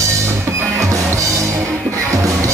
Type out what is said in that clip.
(no speech)